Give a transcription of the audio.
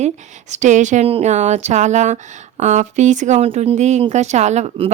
Station చాలా పీస్గా ఉంటుంది. ఇంకా చాలా.